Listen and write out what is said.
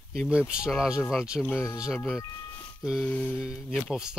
I my, pszczelarze, walczymy, żeby nie powstało.